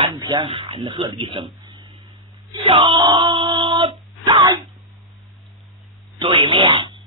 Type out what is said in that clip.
天喊喝了一声：“要在！”对面。